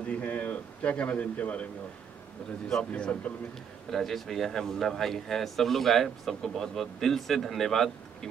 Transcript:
जी हैं, क्या कहना चाहिए इनके बारे में और जो आपके सर्कल में है? राजेश भैया हैं, मुन्ना भाई हैं, सब लोग आए, सबको बहुत बहुत दिल से धन्यवाद कि।